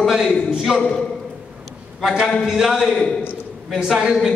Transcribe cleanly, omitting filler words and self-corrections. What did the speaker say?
De difusión, la cantidad de mensajes.